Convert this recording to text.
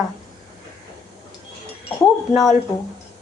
খুব না অল্প?